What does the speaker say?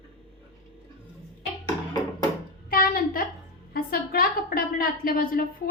त्यानंतर हा सगळा कपडा आपल्याला आतल्या बाजूला फोल्ड.